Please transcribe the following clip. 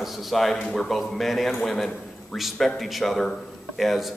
A society where both men and women respect each other as